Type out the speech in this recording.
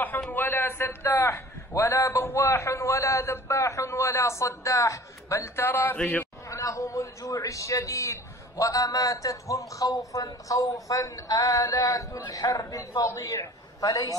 ولا سداح ولا بواح ولا ذباح ولا صداح، بل ترى في لهم الجوع الشديد وأماتتهم خوفا آلات الحرب الفظيع. فليس.